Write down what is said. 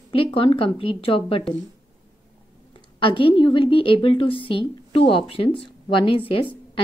Click on Complete Job button. Again, you will be able to see two options. One is yes.